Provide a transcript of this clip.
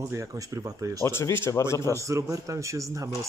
Mogę jakąś prywatę jeszcze? Oczywiście, bardzo proszę. Ponieważ z Robertem się znamy.